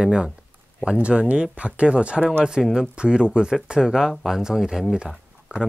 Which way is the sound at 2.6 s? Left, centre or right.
Centre.